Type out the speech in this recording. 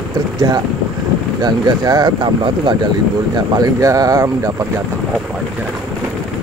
Kerja. Dan biasanya tambang itu nggak ada liburnya, paling dia mendapat jatah off aja.